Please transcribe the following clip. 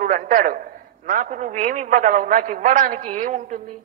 అంటాడు, నాకు నువ్వేమి ఇవ్వగలవు, నాకు ఇవ్వడానికి ఏముంటుంది?